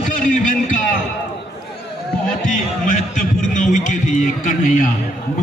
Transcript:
11 का बहुत ही महत्वपूर्ण विकेट है ये कन्हैया।